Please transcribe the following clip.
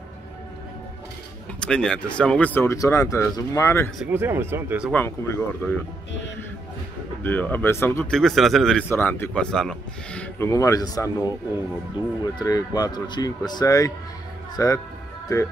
E niente, siamo, questo è un ristorante sul mare. Come si chiama il ristorante? Questo qua non mi ricordo io. Oddio, vabbè, stanno tutti, questa è una serie di ristoranti qua stanno. Lungomare ci stanno 1, 2, 3, 4, 5, 6, 7,